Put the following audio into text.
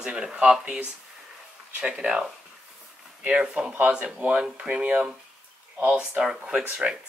Was able to cop these. Check it out. Air Foamposite 1 Premium All-Star Quick Strike.